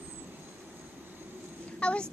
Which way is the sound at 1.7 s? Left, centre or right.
Left.